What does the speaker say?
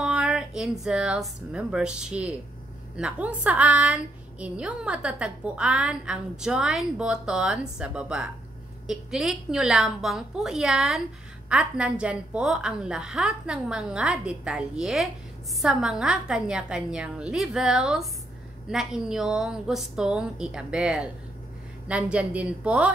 Angels membership na kung saan inyong matatagpuan ang join button sa baba. I-click nyo lamang po yan at nandyan po ang lahat ng mga detalye sa mga kanya-kanyang levels na inyong gustong i-avail. Nandyan din po.